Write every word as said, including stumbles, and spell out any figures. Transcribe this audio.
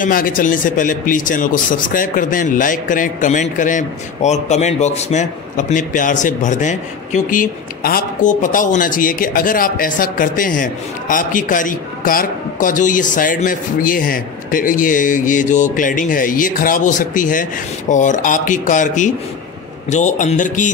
में आगे चलने से पहले प्लीज़ चैनल को सब्सक्राइब कर दें, लाइक करें, कमेंट करें और कमेंट बॉक्स में अपने प्यार से भर दें, क्योंकि आपको पता होना चाहिए कि अगर आप ऐसा करते हैं आपकी कारी कार का जो ये साइड में ये है, ये ये जो क्लैडिंग है ये ख़राब हो सकती है और आपकी कार की जो अंदर की।